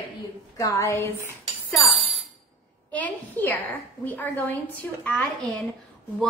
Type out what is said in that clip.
You guys, so in here, we are going to add in 1